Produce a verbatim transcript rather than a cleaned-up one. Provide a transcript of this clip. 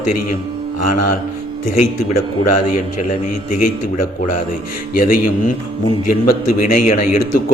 தெரியும். ஆனால் திகைத்து விடக்கூடாது என் செல்லமே, திகைத்து விடக்கூடாது. எதையும் முன் ஜென்மத்து வினை என எடுத்துக்கொ.